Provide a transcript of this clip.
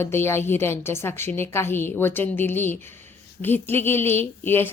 या हिऱ्यांच्या साक्षीने काही वचन दिली घेतली गेली.